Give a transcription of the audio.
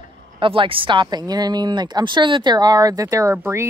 Of like stopping, you know what I mean? Like, I'm sure that there are breeds.